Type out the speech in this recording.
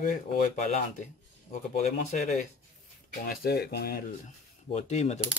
O el parlante. Lo que podemos hacer es con el voltímetro.